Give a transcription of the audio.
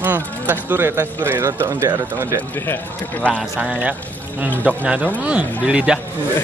Teksture, rada endek, rada endek. Rasanya ya, endoknya itu di lidah.